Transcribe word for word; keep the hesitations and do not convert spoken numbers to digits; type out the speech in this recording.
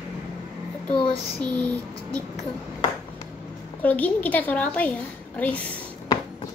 Itu masih stiker. Kalau gini kita taruh apa ya? Riff.